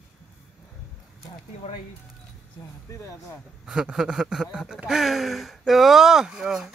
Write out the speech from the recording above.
Jati ora iki. Jati ta ya. Yo, yo.